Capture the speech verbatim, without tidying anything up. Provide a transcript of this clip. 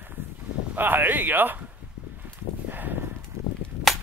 Ah, there you go.